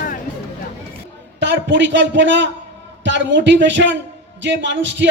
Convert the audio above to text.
তার পরিকল্পনা, তার মোটিভেশন, যে মানুষটি।